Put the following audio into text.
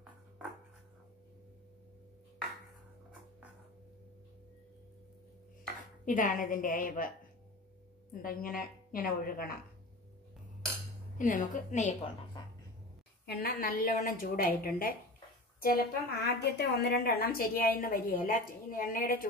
ഇതാണ് ഇതിന്റെ അയവ്. എന്താ ഇങ്ങനെ ഇങ്ങനെ ഒഴുകണം. ഇനി നമുക്ക് നെയ്യപ്പം ഉണ്ടാക്കാം. എണ്ണ നല്ലവണ്ണം ചൂടായിട്ടുണ്ട്. ചിലപ്പം ആദ്യത്തെ ഒന്ന് രണ്ടെണ്ണം ശരിയായെന്ന് വരികയില്ല. എണ്ണയുടെ.